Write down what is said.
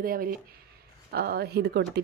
അവർ ഇത് കൊടുത്തിട്ട്.